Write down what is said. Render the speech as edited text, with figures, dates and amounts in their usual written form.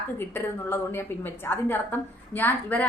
കിട്ടരുതെന്നുള്ളത് കൊണ്ട് ഞാൻ പിൻവലിച്ചു. അതിന്റെ അർത്ഥം ഞാൻ ഇവരെ